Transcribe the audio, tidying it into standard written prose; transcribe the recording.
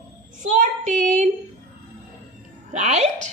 14. Right?